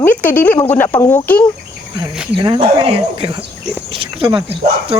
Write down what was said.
Kay dili man gud na pang walking. Ay, ganahan ko eh. Kaya sakto man.